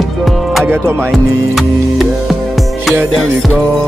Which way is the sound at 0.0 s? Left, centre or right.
Centre.